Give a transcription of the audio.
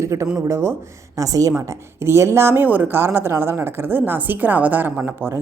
இருக்கட்டும்னு விடவோ நான் செய்ய மாட்டேன். இது எல்லாமே ஒரு காரணத்தினால தான் நடக்கிறது. நான் சீக்கிரம் அவதாரம் பண்ண போகிறேன்னு.